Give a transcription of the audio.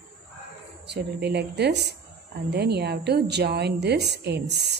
So it will be like this, and then you have to join this ends.